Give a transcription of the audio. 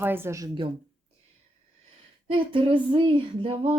Давай зажгем. Терези, для вас.